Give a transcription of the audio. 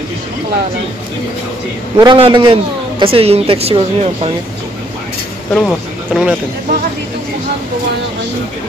Clara. Mura nga lang yan. Kasi yung texture niya, pangit. Tanong mo. Tanong natin. Eh, baka dito mahal gawa ng ano.